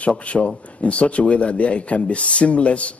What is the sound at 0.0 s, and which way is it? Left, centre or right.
Speech, left.